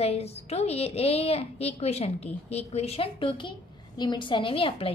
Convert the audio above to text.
To A ఈక్వేషన్కి, equation 2కి limits అనేవి apply.